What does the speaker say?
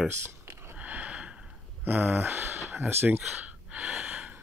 I think.